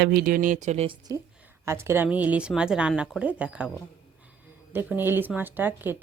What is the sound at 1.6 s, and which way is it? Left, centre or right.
A woman's voice, centre.